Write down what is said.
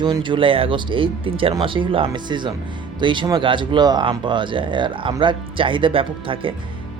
June, July, August এই 3-4 মাসেই হলো আমের সিজন। তো এই সময় গাছগুলো আম পাওয়া যায়, আর আমরা চাহিদা ব্যাপক থাকে।